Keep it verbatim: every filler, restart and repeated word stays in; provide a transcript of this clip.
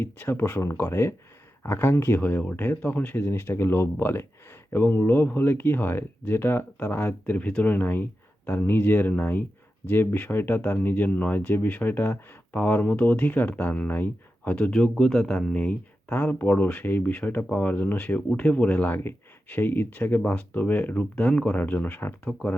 ইচ্ছা পোষণ করে, আকাঙ্ক্ষী হয়ে ওঠে, তখন সেই জিনিসটাকে লোভ বলে। এবং লোভ হলে কি হয়, যেটা তার আয়ত্তের ভিতরে নাই, তার নিজের নাই, যে বিষয়টা তার নিজের নয়, যে বিষয়টা পাওয়ার মতো অধিকার তার নাই, হয়তো যোগ্যতা তার নেই, তারপরও সেই বিষয়টা পাওয়ার জন্য সে উঠে পড়ে লাগে, সেই ইচ্ছাকে বাস্তবে রূপদান করার জন্য, সার্থক করার।